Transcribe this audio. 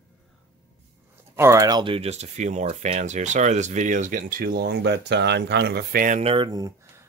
Alright, I'll do just a few more fans here. Sorry this video is getting too long, but I'm kind of a fan nerd, and